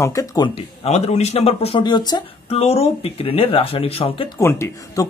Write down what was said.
সংকেত কোনটি? আমাদের 19 নম্বর প্রশ্নটি হচ্ছে ক্লোরোপিক্রিনের রাসায়নিক সংকেত কোনটি? তো